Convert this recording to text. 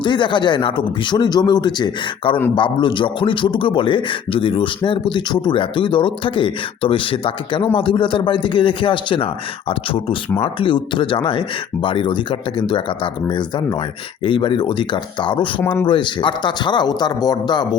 দেখা যায় নাটক ভীষণই জমে উঠেছে, কারণ বাবলু যখনই ছোটুকে বলে যদি রোশনাইয়ের প্রতি ছোটুর এতই দরদ থাকে তবে সে তাকে কেন মাধবীলতার বাড়িতে গিয়ে রেখে আসছে না, আর ছোটু স্মার্টলি উত্তরে জানায় বাড়ির অধিকারটা কিন্তু একা তার মেজদার নয়, এই বাড়ির অধিকার তারও সমান রয়েছে। আর তাছাড়াও তার বর্দা।